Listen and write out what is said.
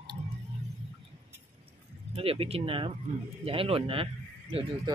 แล้วเดี๋ยวไปกินน้ำอย่าให้หล่นนะเดี๋ยวดูตัว